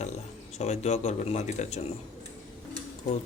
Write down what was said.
আল্লাহ সবাই দোয়া করবেন মাদিটার জন্য।